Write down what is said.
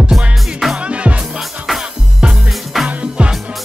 Y yo.